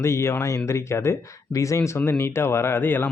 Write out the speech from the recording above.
வந்து ஈவனாக எந்திரிக்காது, டிசைன்ஸ் வந்து நீட்டாக வராது, எல்லாம்.